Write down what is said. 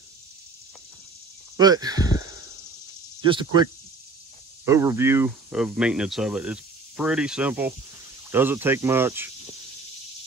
But just a quick overview of maintenance of it. It's pretty simple. Doesn't take much.